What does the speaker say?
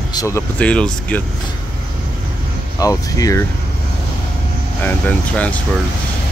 So the potatoes get out here and then transferred.